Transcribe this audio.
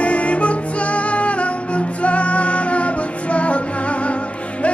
Botswana, Botswana, Botswana.